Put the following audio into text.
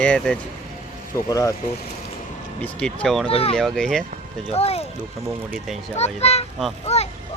એ તે છોકરો હતું, બિસ્કિટ છે, ઓણ કશું લેવા ગઈ છે. તો જો, દુકાન બહુ મોટી થઈ છે આ બાજુ તો. હા.